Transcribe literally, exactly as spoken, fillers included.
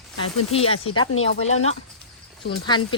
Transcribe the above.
หลายพื้นที่อาจสิดับแนวไปแล้วเนาะ สูญพันธุ์ไป